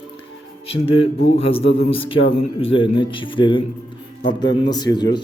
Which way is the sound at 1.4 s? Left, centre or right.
Left.